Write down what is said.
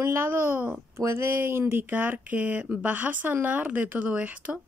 Un lado puede indicar que vas a sanar de todo esto.